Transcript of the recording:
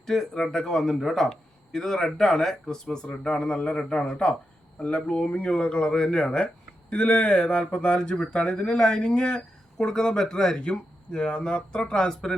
റെഡൊക്കെ വന്നിട്ടുണ്ട് കേട്ടോ. ഇത് റെഡാണ്, ക്രിസ്മസ് റെഡാണ്, നല്ല റെഡാണ് കേട്ടോ. നല്ല ബ്ലൂമിംഗ് ഉള്ള കളർ തന്നെയാണ്. ഇതിൽ 44 ഇഞ്ച് വിട്ടാണ്. ഇതിന് ലൈനിങ് കൊടുക്കുന്നത് ബെറ്റർ ആയിരിക്കും. അന്ന് അത്ര ട്രാൻസ്പെറൻറ്റ്.